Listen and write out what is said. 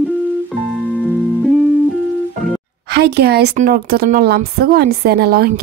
Hi guys, norok jotono lamsogo ani channel o. Hinkhe.